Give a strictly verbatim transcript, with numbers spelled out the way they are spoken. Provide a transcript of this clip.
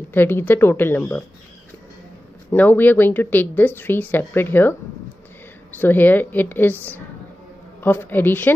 thirty is the total number. Now we are going to take this three separate here. So here it is of addition.